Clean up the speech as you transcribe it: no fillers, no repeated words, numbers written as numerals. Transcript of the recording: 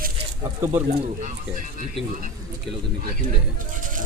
October 3ಕ್ಕೆ ಈ ತಿಂಗಳು ಕೆಲವು ದಿನಗಳ ಹಿಂದೆ.